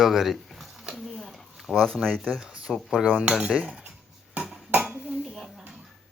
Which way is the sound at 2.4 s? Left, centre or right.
Right.